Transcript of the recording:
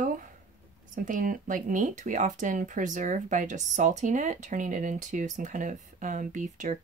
Something like meat, we often preserve by just salting it, turning it into some kind of beef jerky.